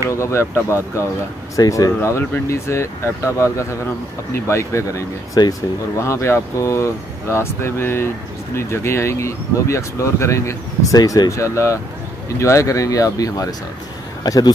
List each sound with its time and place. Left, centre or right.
0.2 s speech: left
1.6 s speech: left
2.0 s speech: left
14.2 s speech: left